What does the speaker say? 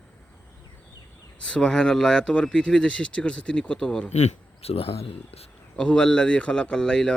সুবহানাল্লাহ, এত বড় পৃথিবী যে সৃষ্টি করছে তিনি কত বড়। সুবহানাল্লাহ। ওহু আল্লাযী খালাকাল লাইলা।